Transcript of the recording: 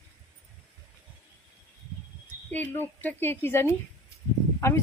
এই লোকটা কে কি জানি? আমি।